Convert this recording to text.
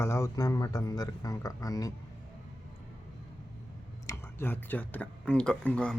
అలా అవుతుంది అనమాట అందరికి. ఇంకా అన్నీ జాగ్రత్త జాగ్రత్తగా. ఇంకా ఇంకా.